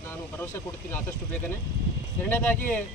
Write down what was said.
ನಾನು ಭರವಸೆ ಕೊಡ್ತೀನಿ ಆದಷ್ಟು ಬೇಗನೆ. ಎರಡನೇದಾಗಿ.